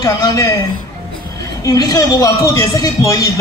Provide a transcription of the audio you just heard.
仝按呢，因为你可能无偌久就会使去陪伊。